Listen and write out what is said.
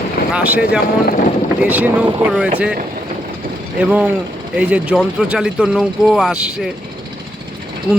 পাশে যেমন দেশি নৌকো রয়েছে এবং এই যে যন্ত্রচালিত নৌকো আসছে।